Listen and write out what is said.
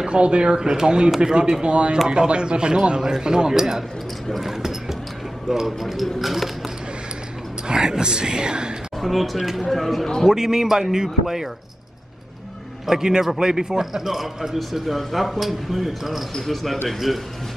Call there because it's only 50 big blinds. You know, like, if I know I'm bad. All right, let's see. Hello, table. What do you mean by new player? Like you never played before? No, I just said that I've played plenty of times. It's just not that good.